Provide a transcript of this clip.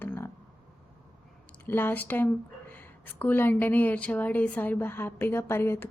Last time school అంటేనే ఏడ్చేవాడు, ఈసారి హ్యాపీగా పరిగెత్తు.